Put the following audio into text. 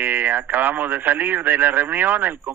Acabamos de salir de la reunión, el